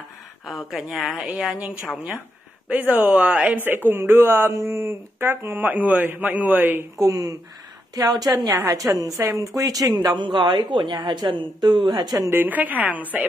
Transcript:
Cả nhà hãy nhanh chóng nhé. Bây giờ em sẽ cùng đưa các mọi người cùng theo chân nhà Hà Trần xem quy trình đóng gói của nhà Hà Trần từ Hà Trần đến khách hàng sẽ.